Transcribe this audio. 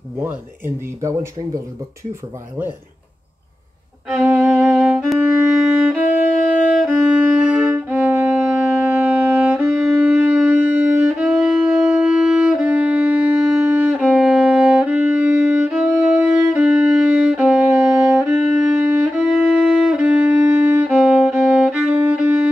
1 in the Bow and String Builder Book 2 for violin.